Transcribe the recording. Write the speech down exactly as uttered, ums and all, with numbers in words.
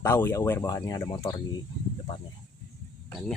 Tahu ya, aware bahwa ini ada motor di depannya. Nah, ini.